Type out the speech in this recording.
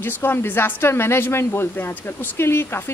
जिसको हम disaster management बोलते हैं आजकल, उसके लिए काफ़ी।